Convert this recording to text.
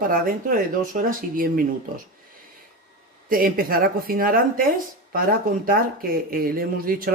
Para dentro de 2 horas y 10 minutos. Empezar a cocinar antes para contar que le hemos dicho.